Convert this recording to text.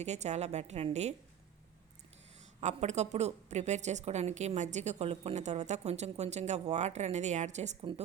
చాలా బెటర్ అండి. అప్పటికప్పుడు ప్రిపేర్ చేసుకోవడానికి మజ్జిగ కలుపుకున్న తర్వాత కొంచెం కొంచెంగా వాటర్ అనేది యాడ్ చేసుకుంటూ.